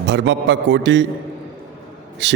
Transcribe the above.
Bharmappa Koti.